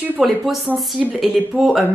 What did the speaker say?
Pour les peaux sensibles et les peaux